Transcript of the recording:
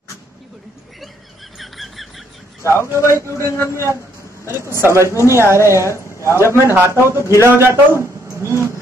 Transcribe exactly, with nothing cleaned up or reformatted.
क्या हो गया भाई, क्यों टेंशन में यार? अरे कुछ समझ में नहीं आ रहा है यार, जब मैं नहाता हूँ तो गीला हो जाता हूँ।